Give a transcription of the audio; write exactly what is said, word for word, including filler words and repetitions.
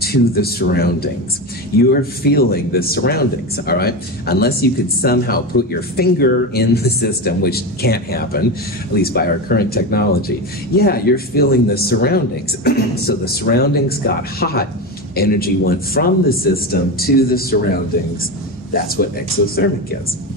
To the surroundings. You are feeling the surroundings, all right? Unless you could somehow put your finger in the system, which can't happen, at least by our current technology. Yeah, you're feeling the surroundings. So the surroundings got hot, energy went from the system to the surroundings. That's what exothermic is.